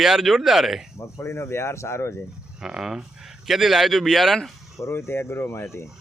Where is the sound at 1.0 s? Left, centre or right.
Left.